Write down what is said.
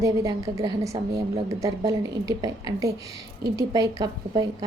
అదేవిధంగా గ్రహణ సమయంలో దర్భలను ఇంటిపై అంటే ఇంటిపై కప్పుపై.